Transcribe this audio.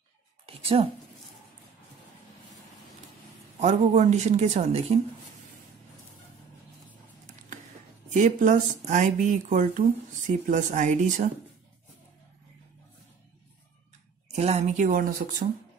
ठिक छ। अर्को कन्डिसन के छ भनेदेखि A plus IB equal to C plus ID छ। यसलाई हामी के गर्न सक्छौँ?